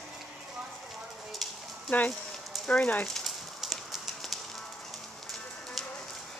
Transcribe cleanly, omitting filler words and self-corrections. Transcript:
He lost a lot of weight. Nice. Very nice. Is this a nice?